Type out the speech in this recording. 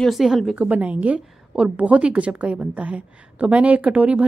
से हलवे को बनाएंगे और बहुत ही गजब का ये बनता है। तो मैंने एक कटोरी भर।